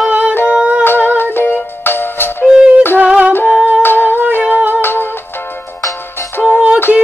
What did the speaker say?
にいざもよ。